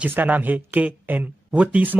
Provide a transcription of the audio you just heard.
जिसका नाम है KN। वो 30।